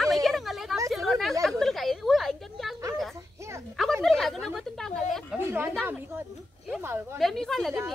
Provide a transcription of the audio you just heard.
Ikere ng'alekab Cherono ak Milka, huyo ingen ak Milka. Akot Milka akine kotindo ng'alek. Memi kot lakini.